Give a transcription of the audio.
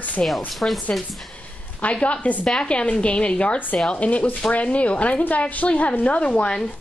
Sales. For instance, I got this backgammon game at a yard sale, and it was brand new. And I think I actually have another one.